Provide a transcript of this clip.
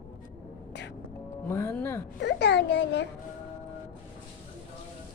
Mana? Tuh.